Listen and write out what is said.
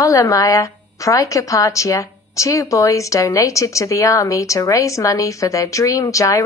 Kolomyia, Prykarpattia, two boys donated to the army to raise money for their dream.